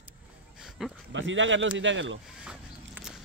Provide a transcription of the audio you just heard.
बस सीधा कर लो, सीधा कर लो।